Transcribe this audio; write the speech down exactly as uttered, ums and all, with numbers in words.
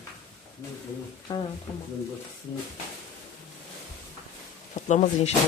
Ha, tamam. Patlamaz inşallah.